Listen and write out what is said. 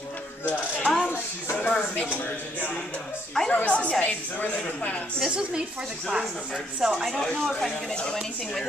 Or making? Or was I don't know yet. this made for the class? This was made for the class, so I don't know if I'm going to do anything with